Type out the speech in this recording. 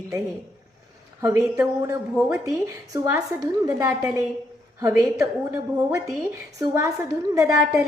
हे. हवेत ऊन भोवती सुवास धुंद दाटले, हवेत ऊन भोवती सुवास धुंद दाटले.